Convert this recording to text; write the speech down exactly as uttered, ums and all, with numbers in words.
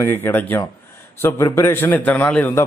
கிடைக்கும். So preparation இத்தனை நாள் இருந்தால்.